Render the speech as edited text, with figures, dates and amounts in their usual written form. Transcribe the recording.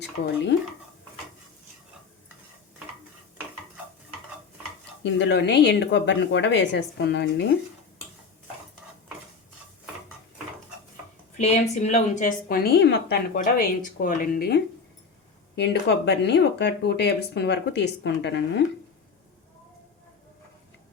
వేయించుకోవాలి. ఇందులోనే ఎండు కొబ్బరిని కూడా వేసేసుకుందామండి. ఫ్లేమ్ సిమ్లో ఉంచేసుకొని మొత్తాన్ని కూడా వేయించుకోవాలండి. ఎండు కొబ్బరిని ఒక 2 టేబుల్ స్పూన్ వరకు తీసుకుంటాను.